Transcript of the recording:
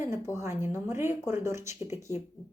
Непогані номери, коридорчики такі.